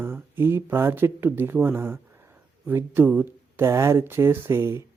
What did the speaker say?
ఈ ప్రాజెక్టు దిగువన విద్యుత్ తయారు చేసే.